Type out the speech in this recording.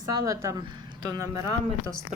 Писала там то номерами, то.